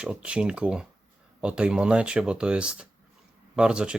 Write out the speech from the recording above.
Odcinku o tej monecie, bo to jest bardzo ciekawe.